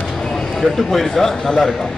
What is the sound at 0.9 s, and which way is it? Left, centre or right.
Speech, centre.